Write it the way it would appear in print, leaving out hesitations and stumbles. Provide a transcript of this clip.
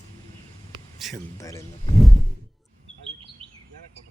എന്തായാലും.